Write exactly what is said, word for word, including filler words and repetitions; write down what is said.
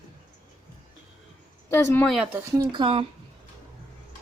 To jest moja technika.